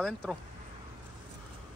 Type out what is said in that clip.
Adentro.